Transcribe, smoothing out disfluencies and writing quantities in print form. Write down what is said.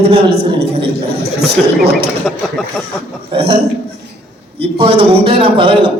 വിളിച്ചത് എനിക്കറിയില്ല. ശരി, ഓക്കെ. ഇപ്പോൾ ഇത് മുമ്പേ ഞാൻ പറയണം.